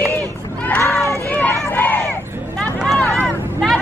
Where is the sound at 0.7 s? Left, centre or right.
Left.